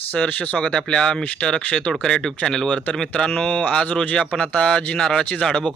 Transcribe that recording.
सहर्ष स्वागत आहे आपल्या मिस्टर अक्षय तोडकर यूट्यूब चॅनलवर. तर मित्रांनो, आज रोजी आपण आता जी नारळाची झाडं बघतो.